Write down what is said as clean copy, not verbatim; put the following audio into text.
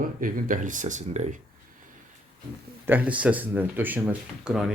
Evin dəhliz hissəsindəyik. Dəhliz hissəsində döşəmə qranit.